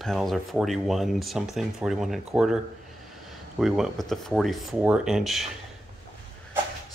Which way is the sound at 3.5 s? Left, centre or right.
Centre.